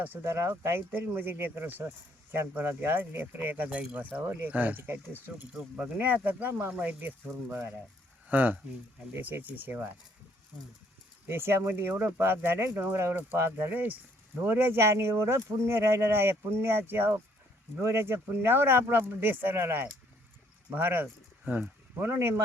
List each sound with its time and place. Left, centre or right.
0.0 s speech: right
11.3 s speech: right
21.9 s speech: right